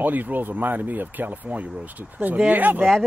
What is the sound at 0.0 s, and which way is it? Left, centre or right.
Speech, right.